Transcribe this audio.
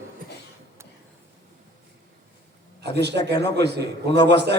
হাদিসটা কেন কইছে, কোন অবস্থায়?